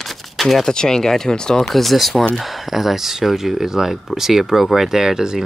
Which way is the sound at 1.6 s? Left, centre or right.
Centre.